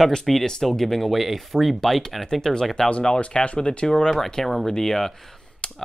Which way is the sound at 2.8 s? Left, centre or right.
Left.